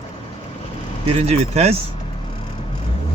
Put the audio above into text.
Birinci vites.